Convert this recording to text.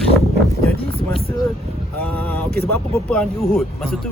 Jadi semasa okey, sebab apa berperang di Uhud? Masa tu.